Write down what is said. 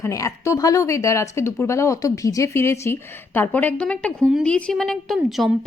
এখানে এত ভালো ওয়েদার, আজকে দুপুরবেলা অত ভিজে ফিরেছি, তারপর একদম একটা ঘুম দিয়েছি, মানে একদম জম্পে।